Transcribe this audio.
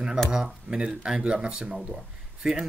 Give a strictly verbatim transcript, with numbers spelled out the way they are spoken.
نعملها من ال Angular نفس الموضوع. في عندنا.